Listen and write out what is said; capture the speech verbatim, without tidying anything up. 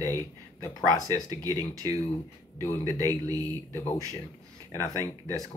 The process to getting to doing the daily devotion. And I think that's